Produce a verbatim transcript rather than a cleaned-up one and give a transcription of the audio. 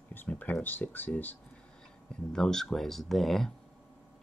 Gives me a pair of sixes in those squares there.